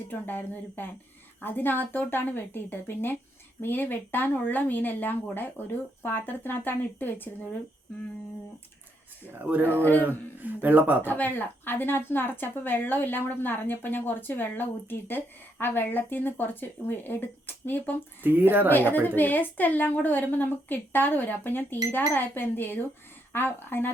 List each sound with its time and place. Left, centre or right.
0.1 s a woman's voice: left
9.4 s speech: right
11.0 s a woman's voice: left
18.2 s speech: right
18.7 s a woman's voice: left